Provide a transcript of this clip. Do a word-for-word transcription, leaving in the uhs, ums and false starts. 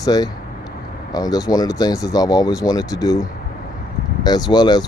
A. Um, that's one of the things that I've always wanted to do, as well as